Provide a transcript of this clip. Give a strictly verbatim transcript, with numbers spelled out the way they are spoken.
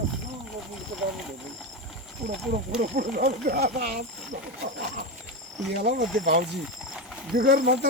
पुढं पुढं पुढं पुढं जाऊ दे. आता याला म्हणते भाऊजी बिगर म्हणतात.